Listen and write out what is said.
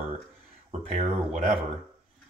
Or repair or whatever.